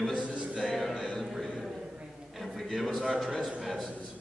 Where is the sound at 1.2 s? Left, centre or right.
Centre.